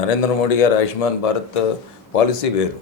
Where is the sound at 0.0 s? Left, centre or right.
Left.